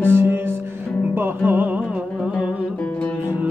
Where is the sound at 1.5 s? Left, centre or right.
Right.